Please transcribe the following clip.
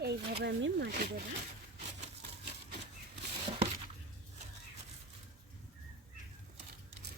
এইভাবে আমি মাটি দেব।